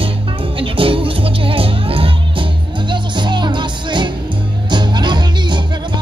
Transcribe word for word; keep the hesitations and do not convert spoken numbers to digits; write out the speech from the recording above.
And you lose what you had. And there's a song I sing, and I believe if everybody.